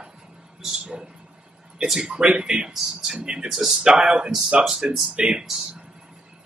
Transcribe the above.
The story. It's a great dance. It's a style and substance dance.